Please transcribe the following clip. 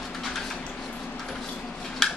(no speech)